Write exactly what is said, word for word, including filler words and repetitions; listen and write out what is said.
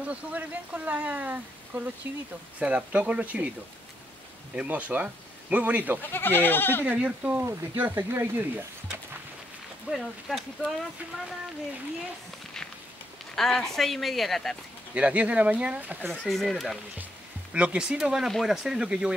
Súper bien con, la, con los chivitos. Se adaptó con los chivitos. Hermoso, ¿ah? Muy bonito. Eh, ¿Usted tiene abierto de qué hora hasta qué hora y qué día? Bueno, casi toda la semana de diez a seis y media de la tarde. De las diez de la mañana hasta las seis y media de la tarde. Lo que sí no van a poder hacer es lo que yo voy a